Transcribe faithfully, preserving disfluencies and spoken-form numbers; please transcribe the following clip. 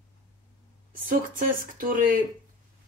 Sukces, który